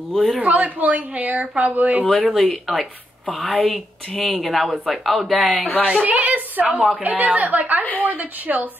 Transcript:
Literally. Probably pulling hair, probably. Literally, like, fighting, and I was like, oh dang, like, she is so, I'm walking out. It doesn't, like, I'm more the chill.